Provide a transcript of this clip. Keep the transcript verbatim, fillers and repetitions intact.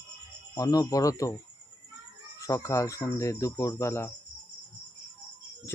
অনবরত সকাল সন্ধে দুপুরবেলা।